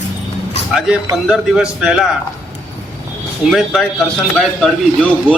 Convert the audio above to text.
આજે 15 દિવસ પહેલા ઉમેદભાઈ કરશનભાઈ તડવી જેઓ.